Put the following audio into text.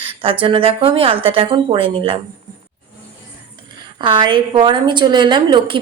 তার জন্য দেখো আমি আলতাটা এখন পরে নিলাম। আর এরপর আমি চলে এলাম লক্ষ্মী।